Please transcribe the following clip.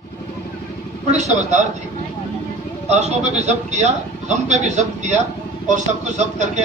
बड़ी समझदार थी, आंसुओं पे भी जब्त किया, गम पे भी जब्त किया और सब कुछ जब्त करके।